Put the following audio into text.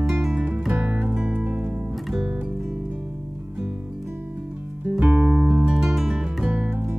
(no speech)